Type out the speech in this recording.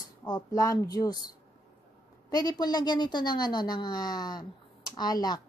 O plum juice. Pwede po lagyan ito ng alak.